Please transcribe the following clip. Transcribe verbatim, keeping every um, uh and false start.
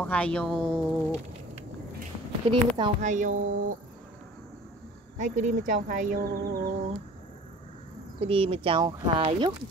おはよう。クリームさんおはよう。はい、クリームちゃんおはよう。クリームちゃんおはよう。